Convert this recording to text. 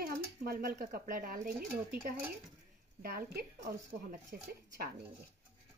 हम मलमल का कपड़ा डाल देंगे, धोती का है ये, डाल के और उसको हम अच्छे से छानेंगे।